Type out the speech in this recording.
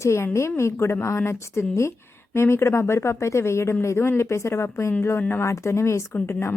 చేయండి, మీకు కూడా బాగా నచ్చుతుంది. మేము ఇక్కడ బొబ్బరి పప్పు అయితే వేయడం లేదు, ఓన్లీ పెసరపప్పు ఇంట్లో ఉన్న వాటితోనే వేసుకుంటున్నాము.